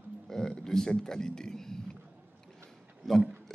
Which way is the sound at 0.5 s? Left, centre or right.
Centre.